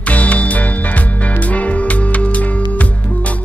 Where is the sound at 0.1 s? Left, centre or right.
Left.